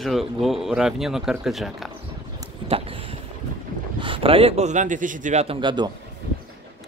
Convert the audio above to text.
Равнину Каркыджака. Итак, проект был сдан в 2009 году.